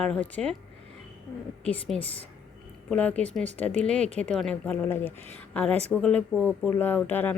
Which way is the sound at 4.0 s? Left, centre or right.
Right.